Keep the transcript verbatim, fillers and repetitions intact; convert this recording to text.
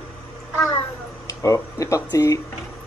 Oh, c'est parti.